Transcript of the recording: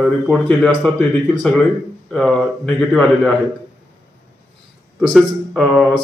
Report केले असता ते देखील सगळे निगेटिव्ह आलेले आहेत. तसेच.